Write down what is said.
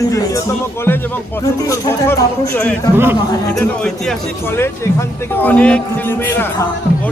দ্বিতীয়তম college এবং 75 বছর পূর্তি হয়েছে। এটা একটা ঐতিহাসিক কলেজ। এখান থেকে অনেক ছেলেমেয়েরা।